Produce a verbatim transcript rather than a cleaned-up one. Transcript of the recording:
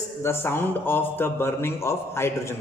The sound of the burning of hydrogen.